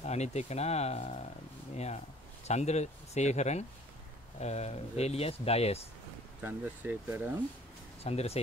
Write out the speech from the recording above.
අනිත් එක්කෙනා මෙයා චන්ද්‍රසේකරන් ඒලියස් ඩයස්. චන්ද්‍රසේකරන්.